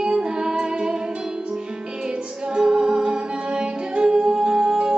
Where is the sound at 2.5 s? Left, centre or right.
Centre.